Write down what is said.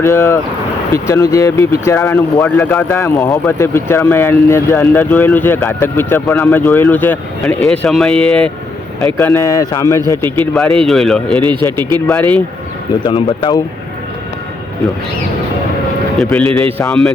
પિક્ચરનું જે બી પિક્ચર આવે એનું બોર્ડ લગાવતા. મોહબ્બતે પિક્ચર અમે એની અંદર જોયેલું છે, ઘાતક પિક્ચર પણ અમે જોયેલું છે. અને એ સમયે એક અને સામે છે ટિકિટ બારી, જોઈ લો, એ રહી છે ટિકિટ બારી. જો તમને બતાવું, જો એ પેલી રહી સામે.